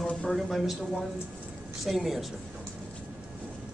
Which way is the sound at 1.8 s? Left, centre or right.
Centre.